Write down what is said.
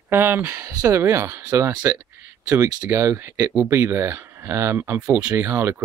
So there we are. So that's it. 2 weeks to go. It will be there. Unfortunately, Harlequin.